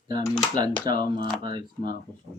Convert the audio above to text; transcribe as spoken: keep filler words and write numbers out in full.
Daming plancha oh, mga karigs, mga kusog.